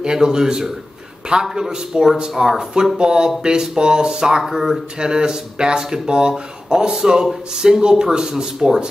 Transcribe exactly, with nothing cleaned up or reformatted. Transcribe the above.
And a loser. Popular sports are football, baseball, soccer, tennis, basketball, also single-person sports.